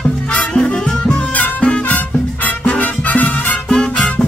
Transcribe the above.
(no speech)